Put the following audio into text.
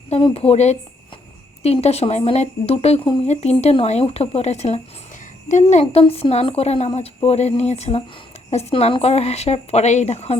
আমি ভোরে 3টার সময়, মানে 2টোয় ঘুমিয়ে 3টে 9-এ উঠে পড়েছিলাম। দেন একদম স্নান করে নামাজ পড়ে নিয়েছিলাম। আর স্নান করার আসার পরেই দেখো।